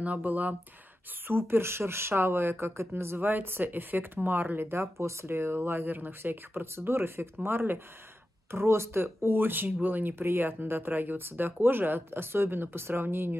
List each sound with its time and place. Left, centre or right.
0.0 s speech: right
1.2 s speech: right